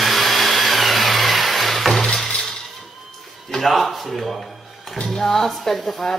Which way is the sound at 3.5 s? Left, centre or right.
Centre.